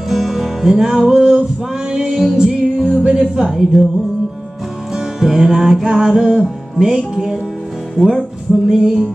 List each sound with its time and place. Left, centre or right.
0.1 s music: centre
4.9 s music: centre